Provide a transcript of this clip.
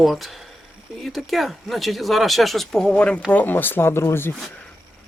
От. І таке. Значить, зараз ще щось поговоримо про масла, друзі.